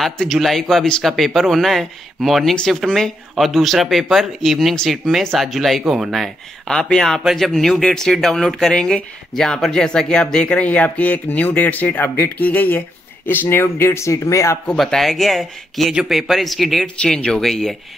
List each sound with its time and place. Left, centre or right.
0.3 s speech: centre
5.9 s speech: centre
6.7 s speech: centre; by 14.6 s left
14.9 s speech: centre
16.8 s speech: centre